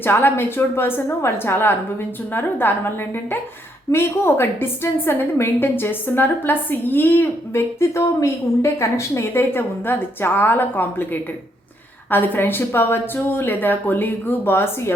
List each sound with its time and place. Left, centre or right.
0.0 s a woman's voice: left
3.9 s a woman's voice: left